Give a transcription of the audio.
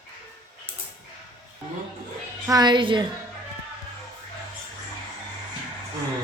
হ্যাঁ, এই যে।